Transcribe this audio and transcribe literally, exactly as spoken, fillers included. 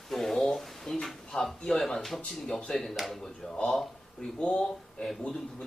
또 공집합이어야만 겹치는 게 없어야 된다는 거죠. 그리고 예, 모든 부분.